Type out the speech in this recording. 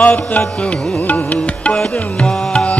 तक हूँ।